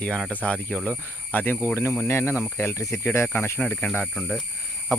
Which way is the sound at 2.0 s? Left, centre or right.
Left.